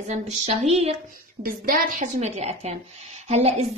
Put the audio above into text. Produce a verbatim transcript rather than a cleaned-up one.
إذا بالشهيق بيزداد حجم الرئتين. هلا.